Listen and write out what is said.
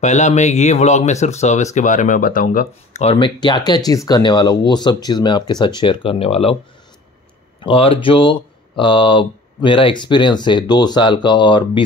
पहला मैं ये व्लॉग में सिर्फ सर्विस के बारे में बताऊंगा और मैं क्या क्या चीज़ करने वाला हूँ वो सब चीज़ मैं आपके साथ शेयर करने वाला हूँ। और जो मेरा एक्सपीरियंस है 2 साल का और 20।